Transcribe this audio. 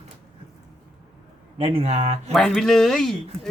ได้หนึ่งหา แวนไปเลย